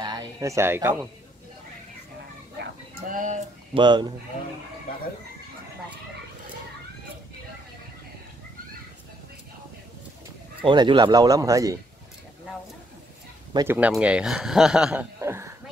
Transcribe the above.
Nó xài cốc. Bơ. Bơ nữa. Ủa này chú làm lâu lắm hả gì? Lâu lắm. Mấy chục năm nghề.